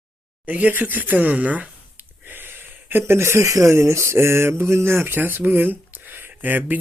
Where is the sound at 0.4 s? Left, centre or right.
Right.